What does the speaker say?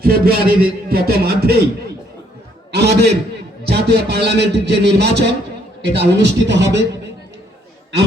ফেব্রুয়ারির প্রথমার্ধেই আমাদের জাতীয় পার্লামেন্টের যে নির্বাচন, এটা অনুষ্ঠিত হবে।